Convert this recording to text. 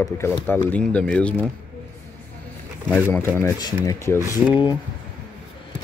Porque ela tá linda mesmo. Mais uma caminhonetinha aqui azul.